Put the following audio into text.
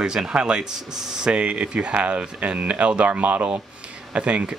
And highlights, say if you have an Eldar model, I think